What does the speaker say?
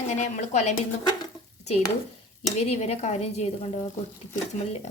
അങ്ങനെ നമ്മൾ കൊലമിരുന്ന് ചെയ്തു. ഇവരെ കാര്യം ചെയ്തു കണ്ടോ, കൊത്തിപ്പിടിച്ച് നമ്മൾ.